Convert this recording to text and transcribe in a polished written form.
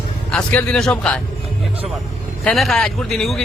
আজকের দিনে সব খায়? 100 বার। কেনে খায় আজকের দিনে?